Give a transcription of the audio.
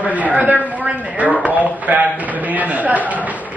Are there more in there? They're all bags of bananas. Shut up.